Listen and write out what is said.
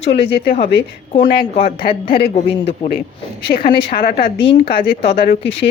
চলে যেতে হবে কোন এক ধ্যারধারে গোবিন্দপুরে। সেখানে সারাটা দিন কাজের তদারকি।